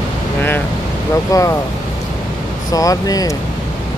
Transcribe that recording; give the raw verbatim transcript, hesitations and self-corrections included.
นะฮะแล้วก็ ซอสนี่